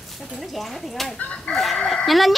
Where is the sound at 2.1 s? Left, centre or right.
Centre.